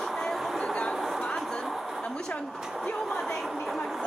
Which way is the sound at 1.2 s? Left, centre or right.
Centre.